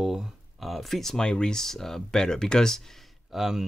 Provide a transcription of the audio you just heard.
Fits my wrist better because